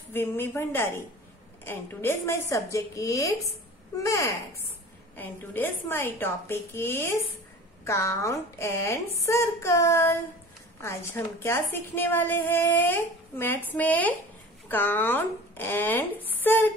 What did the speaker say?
Vimmi Bhandari and today's my subject is Maths and today's my topic is count and circle. आज हम क्या सीखने वाले हैं मैथ्स में? Count and circle.